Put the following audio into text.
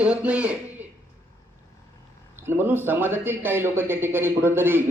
होत नाहीये. आणि म्हणून समाजातील काही लोक त्या ठिकाणी कुठंतरी.